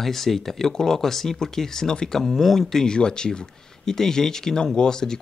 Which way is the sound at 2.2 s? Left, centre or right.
Centre.